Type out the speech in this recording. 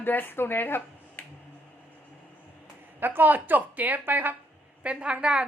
เดรสตูเนสครับ แล้วก็จบเกมไปครับ เป็นทางด้าน